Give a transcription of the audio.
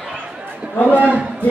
Aver.